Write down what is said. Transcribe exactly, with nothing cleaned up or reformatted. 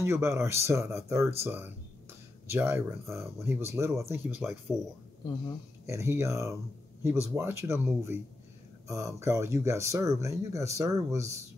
You about our son, our third son, Jyron. Uh, when he was little, I think he was like four, Mm-hmm. and he um he was watching a movie um, called You Got Served. Now, You Got Served was